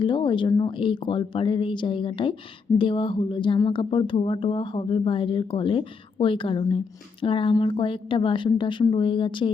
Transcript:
ওই জন্য এই কলপাড়ের এই জায়গাটায় দেওয়া হলো। জামা কাপড় ধোয়া টোয়া হবে বাইরের কলে, ওই কারণে। আর আমার কয়েকটা বাসন টাসন রয়ে গেছে।